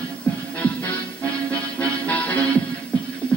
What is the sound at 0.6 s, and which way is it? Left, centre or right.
Music, centre.